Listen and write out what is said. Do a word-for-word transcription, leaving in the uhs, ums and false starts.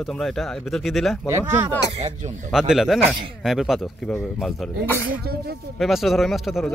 তোমরা এটা এর ভিতর কি দিলা বলো? একজন দাও, একজন দাও। ভাত দিলা তাই না? হ্যাঁ, এবার পাতো কিভাবে মাছ ধরে। ওই মাছটা ধরো, ওই মাছটা ধরো।